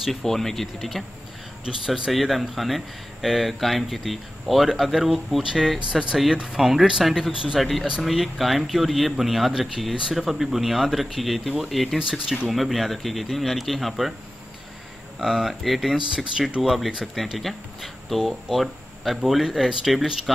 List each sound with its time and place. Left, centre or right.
0.0 s speech: centre
5.4 s speech: centre
6.6 s speech: centre
12.0 s speech: centre
12.4 s speech: centre
15.1 s speech: centre